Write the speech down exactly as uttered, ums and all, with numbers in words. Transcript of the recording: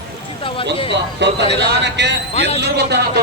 ಉಚಿತವಾಗಿ ಸ್ವಲ್ಪ ಸ್ವಲ್ಪ ನಿಧಾನಕ್ಕೆ ಎಲ್ಲರಿಗೂ ಸಹ.